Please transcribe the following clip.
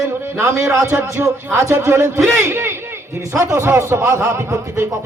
নামের আচার্য। আচার্য হলেন তিনি, যিনি শত সহস্র বাধা বিপত্তিতে কখনো।